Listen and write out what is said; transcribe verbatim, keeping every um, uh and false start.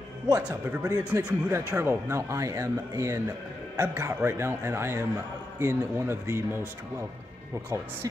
What's up, everybody? It's Nick from Who Dat Travel. Now I am in Epcot right now, and I am in one of the most, well, we'll call it secret.